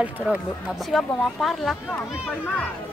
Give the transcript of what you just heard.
Altro, boh, vabbè. Sì, vabbè, ma parla. No, mi fai male.